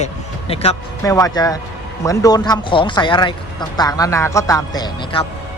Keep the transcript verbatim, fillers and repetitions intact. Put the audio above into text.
นะครับไม่ว่าจะเหมือนโดนทำของใส่อะไรต่างๆ นานาก็ตามแต่นะครับ